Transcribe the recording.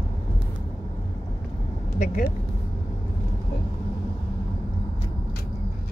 Dëgg.